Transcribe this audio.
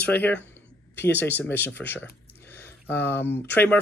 Right here, PSA submission for sure. Trey Murphy.